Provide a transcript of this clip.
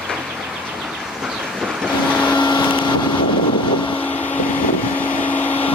(no speech)